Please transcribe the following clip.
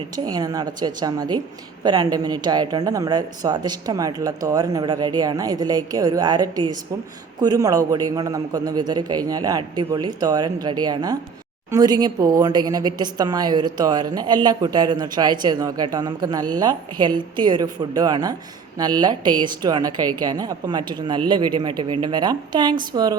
ഇങ്ങനെ ഒന്ന് അടച്ചു വെച്ചാൽ മതി. ഇപ്പോൾ 2 മിനിറ്റ് ആയിട്ടുണ്ട്. നമ്മുടെ സ്വാദിഷ്ടമായിട്ടുള്ള തോരൻ ഇവിടെ റെഡിയാണ്. ഇതിലേക്ക് ഒരു അര ടീസ്പൂൺ കുരുമുളക് പൊടിയും കൂടെ നമുക്കൊന്ന് വിതറി കഴിഞ്ഞാൽ അടിപൊളി തോരൻ റെഡിയാണ്. മുരിങ്ങ പൂവുകൊണ്ട് ഇങ്ങനെ വ്യത്യസ്തമായ ഒരു തോരൻ എല്ലാ കൂട്ടുകാരും ഒന്ന് ട്രൈ ചെയ്ത് നോക്കാം കേട്ടോ. നമുക്ക് നല്ല ഹെൽത്തി ഒരു ഫുഡുമാണ്, നല്ല ടേസ്റ്റുമാണ് കഴിക്കാൻ. അപ്പോൾ മറ്റൊരു നല്ല വീഡിയോ ആയിട്ട് വീണ്ടും വരാം. Thanks for.